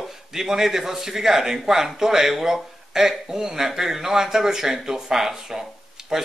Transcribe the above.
di monete falsificate, in quanto l'euro è per il 90% falso. Poi